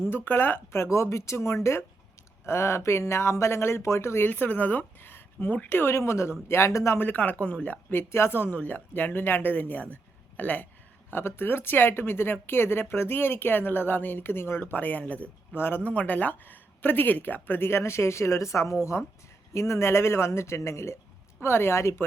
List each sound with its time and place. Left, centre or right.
0.1 s speech: left
4.3 s speech: left
7.0 s speech: left
11.1 s speech: left